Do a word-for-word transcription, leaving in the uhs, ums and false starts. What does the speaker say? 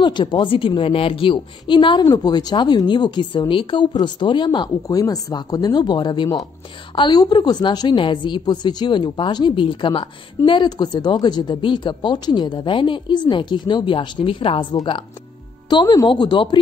Privlače pozitivnu energiju i naravno povećavaju nivo kiseonika u prostorijama u kojima svakodnevno boravimo. Ali uprkos našoj nezi i posvećivanju pažnje biljkama, neretko se događa da biljka počinje da vene iz nekih neobjašnjivih razloga. Tome mogu doprineti